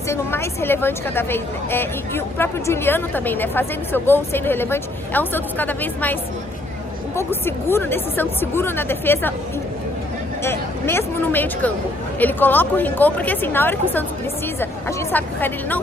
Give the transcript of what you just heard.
Sendo mais relevante cada vez, e o próprio Giuliano também, né, fazendo seu gol, sendo relevante. É um Santos cada vez mais um pouco seguro, desse Santos seguro na defesa, mesmo no meio de campo. Ele coloca o Rincon, porque assim, na hora que o Santos precisa, a gente sabe que o Carille não